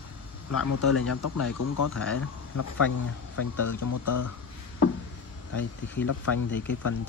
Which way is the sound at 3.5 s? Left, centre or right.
Left.